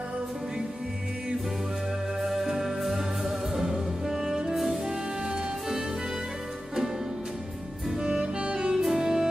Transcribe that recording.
Be well.